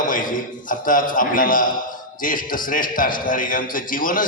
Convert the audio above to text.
पाहिजे. आताच आपल्याला ज्येष्ठ श्रेष्ठ असणारे ज्यांचं जीवनच.